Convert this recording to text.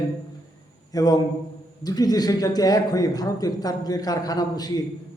এবং দুটি দেশের যাতে এক হয়ে ভারতের তার যে কারখানা বসিয়ে।